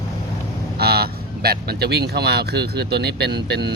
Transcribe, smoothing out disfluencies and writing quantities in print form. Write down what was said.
แบตมันจะวิ่งเข้ามาคือตัวนี้เป็น